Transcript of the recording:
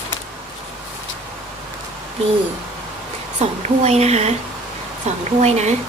นี่2ถ้วยนะคะ2ถ้วยนะ